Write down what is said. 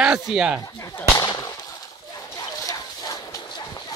Gracias.